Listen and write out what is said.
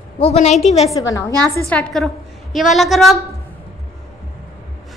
वो बनाई थी वैसे बनाओ, यहाँ से स्टार्ट करो, ये वाला करो अब।